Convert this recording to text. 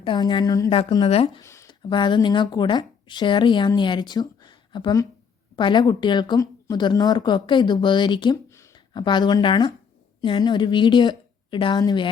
ഞാൻ ഉണ്ടാക്കുന്നത്. അപ്പോൾ അത് നിങ്ങൾക്കൂടെ ഷെയർ ചെയ്യാമെന്ന് വിചാരിച്ചു. അപ്പം പല കുട്ടികൾക്കും മുതിർന്നവർക്കും ഒക്കെ ഇത് ഉപകരിക്കും. അപ്പോൾ അതുകൊണ്ടാണ് ഞാൻ ഒരു വീഡിയോ ഇടാമെന്ന് വിചാരിച്ചത്.